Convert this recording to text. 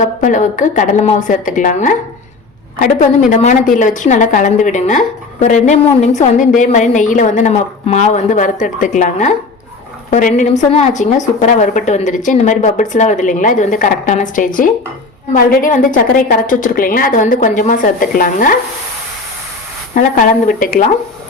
Cup அளவுக்கு கடலை மாவு சேர்த்துக்கலாங்க. அடுப்பு வந்து மிதமான தீயில வச்சு நல்லா கலந்து விடுங்க. ஒரு 2-3 நிமிஷம் வந்து இதே மாதிரி நெய்யில் வந்து நம்ம மாவு வந்து வறுத்து எடுத்துக்கலாங்க. ஒரு 2 நிமிஷம் தான் ஆச்சுங்க, சூப்பராக வறுபட்டு வந்துருச்சு. இந்த மாதிரி பபிள்ஸ்லாம் வருது இல்லைங்களா, இது வந்து கரெக்டான ஸ்டேஜ். நம்ம ஆல்ரெடி வந்து சர்க்கரை கரைச்சி வச்சிருக்கோம் இல்லைங்களா, அது வந்து கொஞ்சமாக சேர்த்துக்கலாங்க. நல்லா கலந்து விட்டுக்கலாம்.